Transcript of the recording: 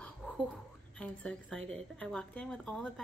Whew, I am so excited. I walked in with all the